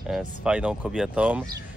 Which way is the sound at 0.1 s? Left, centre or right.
Centre.